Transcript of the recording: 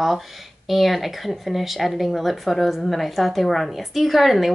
And I couldn't finish editing the lip photos, and then I thought they were on the SD card and they